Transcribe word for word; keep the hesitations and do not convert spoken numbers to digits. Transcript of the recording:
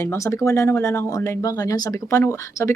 Bank?" Sabi ko, "Wala na, wala na akong online bank," ganyan. Sabi ko, "Paano?" Sabi.